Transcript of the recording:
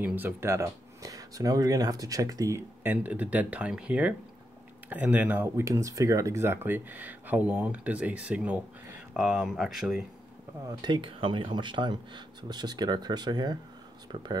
Of data. So now we're going to have to check the dead time here, and then we can figure out exactly how long does a signal actually take, how much time. So let's just get our cursor here. Let's prepare.